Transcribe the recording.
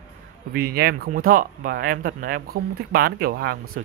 Bởi vì nhà em không có thợ và em thật là em không thích bán kiểu hàng mà sửa.